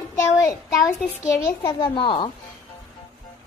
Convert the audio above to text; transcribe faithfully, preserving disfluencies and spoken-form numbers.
That was, that was the scariest of them all.